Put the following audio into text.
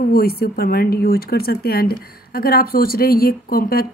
वो इसे permanent use कर सकते हैं। एंड अगर आप सोच रहे हैं ये कॉम्पैक्ट